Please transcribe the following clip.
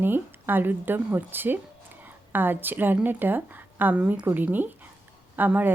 আলুর দম হচ্ছে। আজ রান্নাটা আমি করিনি, আমার।